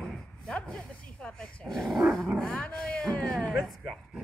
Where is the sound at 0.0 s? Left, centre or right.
Centre.